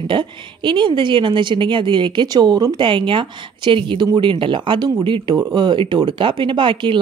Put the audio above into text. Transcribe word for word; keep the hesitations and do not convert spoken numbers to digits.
ഇനി എന്ത് ചെയ്യണമെന്ന് വെച്ചിട്ടുണ്ടെങ്കിൽ അതിലേക്ക് ചോറും തേങ്ങ ചെരുക്കിയതും കൂടി ഉണ്ടല്ലോ, അതും കൂടി ഇട്ട് ഇട്ട് കൊടുക്കുക. പിന്നെ ബാക്കിയുള്ള